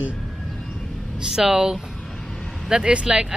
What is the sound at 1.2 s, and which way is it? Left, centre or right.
Speech, centre.